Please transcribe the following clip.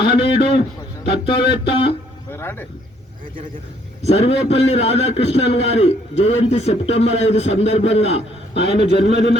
మహనీయుడు, తత్వవేత్త సర్వేపల్లి రాధాకృష్ణన్ గారి జయంతి సెప్టెంబర్ 5 సందర్భంగా ఆయన జన్మదిన.